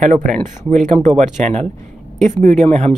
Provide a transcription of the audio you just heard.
Hello friends, welcome to our channel. इस video में हम